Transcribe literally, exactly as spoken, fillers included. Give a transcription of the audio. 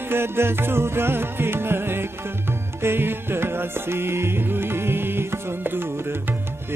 එකද සුරකින එක එයිට අසීරුයි සොඳුර.